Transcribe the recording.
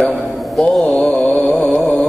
الضالين.